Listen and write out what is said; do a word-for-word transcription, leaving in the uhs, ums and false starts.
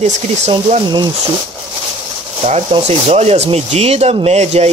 Descrição do anúncio, tá? Então vocês olhem as medidas, média aí.